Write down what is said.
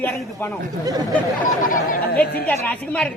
இறங்குது பணம். அந்த மாதிரி சிரிக்காத, அசிங்கமா இருக்கு.